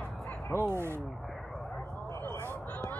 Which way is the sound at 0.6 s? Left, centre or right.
Right.